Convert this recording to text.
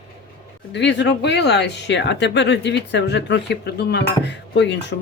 Дві зробила ще, а тепер ось дивіться, вже трохи придумала по-іншому.